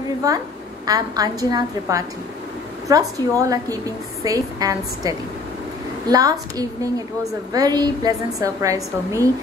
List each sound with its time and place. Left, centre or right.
0.2 s a woman's voice: centre